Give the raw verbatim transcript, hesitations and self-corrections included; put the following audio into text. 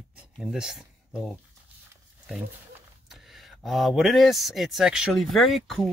In this little thing. Uh, what it is, it's actually very cool.